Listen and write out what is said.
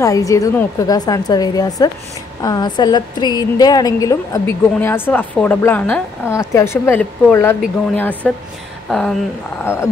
Try ചെയ്ത് നോക്കുക സാൻസവേരിയാസ്. Seller 3ന്റെ ആണെങ്കിലും ബിഗോണിയാസ് അഫോർഡബിൾ ആണ്. അത്യാവശ്യം വലുപ്പമുള്ള ബിഗോണിയാസ്.